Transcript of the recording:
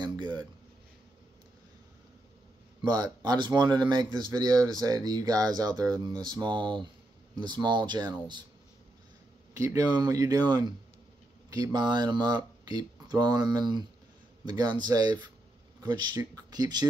good. But I just wanted to make this video to say to you guys out there in the small channels, keep doing what you're doing. Keep buying them up. Keep throwing them in the gun safe. Keep shooting.